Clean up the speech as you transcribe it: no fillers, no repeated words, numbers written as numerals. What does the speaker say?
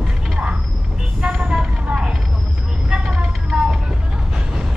次は日課科学前、日課科学前です。